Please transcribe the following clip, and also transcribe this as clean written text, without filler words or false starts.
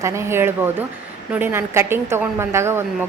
ಹೇಳ್ಬೋದು. ನೋಡಿ, ನಾನು ಕಟಿಂಗ್ ತೊಗೊಂಡು ಬಂದಾಗ ಒಂದು.